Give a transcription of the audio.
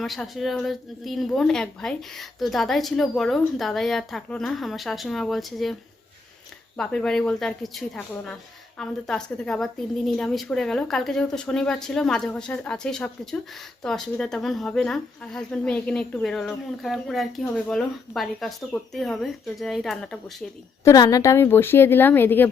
আমার শাশুড়িরা হলো তিন বোন এক ভাই। তো দাদাই ছিল বড়, দাদাই আর থাকলো না। আমার শাশুড়িমা বলছে যে বাপের বাড়ি বলতে আর কিছুই থাকলো না। আমাদের তো আজকে থেকে আবার 3 দিন নিরামিষ পড়ে গেল। কালকে যেহেতু শনিবার ছিল, মাঝে ঘষা আছেই সব কিছু, তো অসুবিধা তেমন হবে না। আর হাজব্যান্ড মেয়েকে নিয়ে একটু বেরোলো। মন খারাপ করে আর কি হবে বলো, বাড়ির কাজ তো করতেই হবে। তো যাই রান্নাটা বসিয়ে দিই। তো রান্নাটা আমি বসিয়ে দিলাম। এদিকে।